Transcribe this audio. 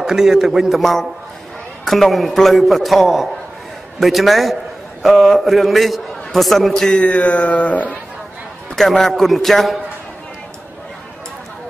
គ្នាទៅវិញទៅមកក្នុងផ្លូវព្រះធម៌។ ដូច្នេះរឿងនេះ បើសិនជាកណាគុណចាស់។